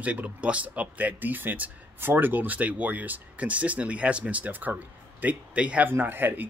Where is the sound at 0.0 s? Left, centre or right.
Centre.